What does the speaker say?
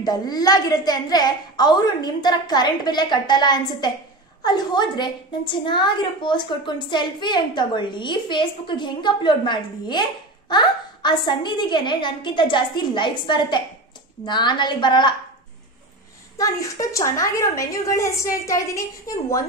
ಡಲ್ಲಾಗಿರುತ್ತೆ ಅಂದ್ರೆ ಅವರು ನಿಮ್ ತರ ಕರೆಂಟ್ ಬಿಲ್ಲೇ ಕಟ್ಟಲ್ಲ ಅನ್ಸುತ್ತೆ. ಅಲ್ಲಿ ಹೋದ್ರೆ ನಾನು ಚೆನ್ನಾಗಿರೋ ಪೋಸ್ಟ್ ಕೊಟ್ಕೊಂಡು ಸೆಲ್ಫಿ ಹೆಂಗ್ ತಗೊಳ್ಳಿ, ಫೇಸ್ಬುಕ್ ಹೆಂಗ್ ಅಪ್ಲೋಡ್ ಮಾಡ್ಲಿ? ಆ ಸನ್ನಿಧಿಗೆನೆ ನನ್ಕಿಂತ ಜಾಸ್ತಿ ಲೈಕ್ಸ್ ಬರುತ್ತೆ. ನಾನು ಅಲ್ಲಿಗೆ ಬರಲ್ಲ. ನಾನು ಇಷ್ಟು ಚೆನ್ನಾಗಿರೋ ಮೆನ್ಯೂಗಳ ಹೆಸರು ಹೇಳ್ತಾ ಇದ್ದೀನಿ, ನೀನ್.